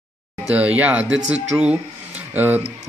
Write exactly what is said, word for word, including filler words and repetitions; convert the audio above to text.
Uh, yeah, this is true. Uh,